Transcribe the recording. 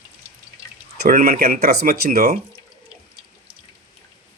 చూడండి మనకి ఎంత రసం వచ్చిందో.